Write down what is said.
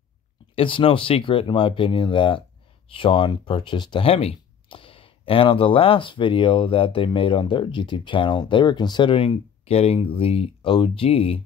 It's no secret, in my opinion, that Sean purchased a Hemi. And on the last video that they made on their YouTube channel, they were considering getting the OG.